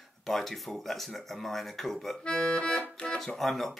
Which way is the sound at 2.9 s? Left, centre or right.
Centre.